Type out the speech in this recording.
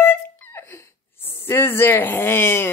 Scissor hands.